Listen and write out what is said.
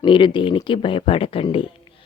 మీరు దేనికి భయపడకండి.